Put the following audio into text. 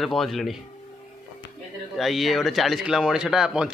ପହଞ୍ଚିଲେଣି। ଇଏ ଗୋଟେ 40 କିଲୋ ମଣିଷଟା।